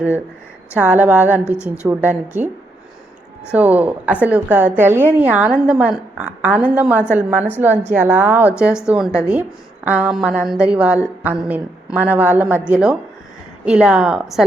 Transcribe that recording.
చాలా బాగా అనిపించింది చూడ్డానికి. సో అసలు ఒక తెలియని ఆనందం అసలు మనసులోంచి అలా వచ్చేస్తూ ఉంటుంది. మనందరి వాళ్ళ, I mean మన వాళ్ళ మధ్యలో ఇలా.